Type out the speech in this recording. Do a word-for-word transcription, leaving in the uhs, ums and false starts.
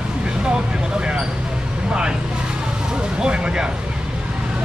四百两百，我一个大头来，两百，我可能我食。